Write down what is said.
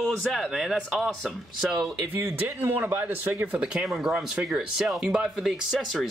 Is that, man? That's awesome. So if you didn't want to buy this figure for the Cameron Grimes figure itself, you can buy it for the accessories.